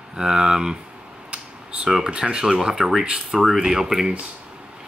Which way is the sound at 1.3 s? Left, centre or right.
Right.